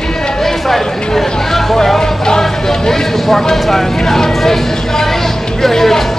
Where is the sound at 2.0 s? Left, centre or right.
Centre.